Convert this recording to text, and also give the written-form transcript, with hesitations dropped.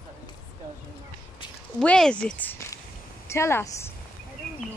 Where is it? Tell us. I don't know.